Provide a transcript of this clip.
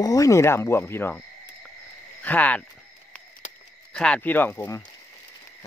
อ้ย นี่ด้ามบ่วงพี่น้อง ขาด ขาดพี่น้องผม